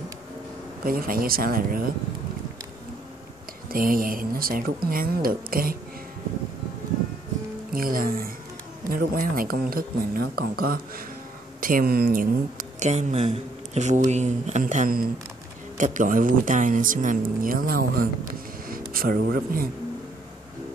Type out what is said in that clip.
Có dấu phẩy như sau là rớt. Thì như vậy thì nó sẽ rút ngắn được cái, như là nó rút ngắn lại công thức mà nó còn có thêm những cái mà vui âm thanh, cách gọi vui tai nên sẽ làm mình nhớ lâu hơn. Fru Group ha.